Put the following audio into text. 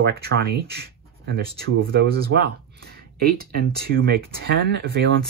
Electron each, and there's 2 of those as well. 8 and 2 make 10 valence